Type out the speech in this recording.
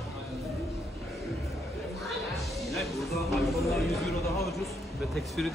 Yine burada alkoller 100 euro daha ucuz ve tax free.